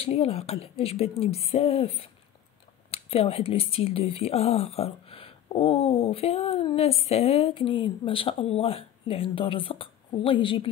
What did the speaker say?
ليا العقل، عجبتني بزاف. فيها واحد le style de vie آخر، وفيها الناس ساكنين ما شاء الله، اللي عنده رزق الله يجيب.